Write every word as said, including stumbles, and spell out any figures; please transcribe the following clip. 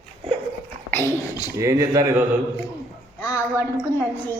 ఏం చేద్దారు ఈరోజు? వండుకున్నాను.